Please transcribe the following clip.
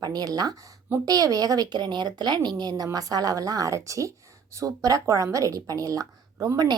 பண்ணிடலாம். முட்டையை வேக வைக்கிற நேரத்தில் நீங்கள் இந்த மசாலாவெல்லாம் அரைச்சி சூப்பராக குழம்ப ரெடி பண்ணிடலாம். ரொம்ப.